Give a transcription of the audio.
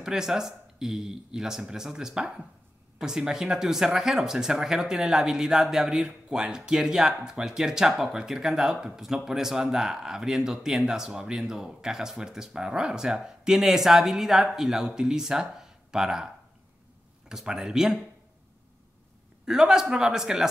Empresas y las empresas les pagan. Pues imagínate un cerrajero, pues el cerrajero tiene la habilidad de abrir cualquier chapa o cualquier candado, pero pues no por eso anda abriendo tiendas o abriendo cajas fuertes para robar. O sea, tiene esa habilidad y la utiliza para el bien. Lo más probable es que las